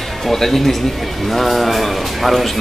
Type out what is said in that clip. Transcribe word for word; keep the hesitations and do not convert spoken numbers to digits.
Вот, один из них на мороженое.